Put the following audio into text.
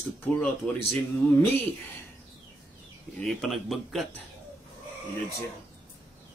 To pour out what is in me. Ini panagbagkat. Ina siya.